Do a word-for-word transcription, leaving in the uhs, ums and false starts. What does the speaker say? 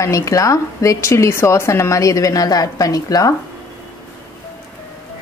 பண்ணிக்கலாம். Red chilli sauce அந்த மாதிரி எது வேணாலும் ஆட் பண்ணிக்கலாம்.